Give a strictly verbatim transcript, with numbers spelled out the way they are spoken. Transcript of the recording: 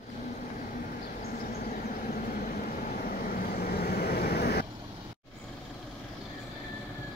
(no speech)